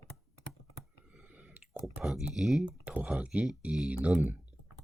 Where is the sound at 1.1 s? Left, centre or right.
Centre.